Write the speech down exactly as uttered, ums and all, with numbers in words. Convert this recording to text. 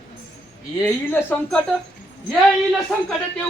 येईल संकट, येईल संकट ते.